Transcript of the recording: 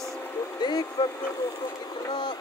तो देख सकते हो दोस्तों कितना।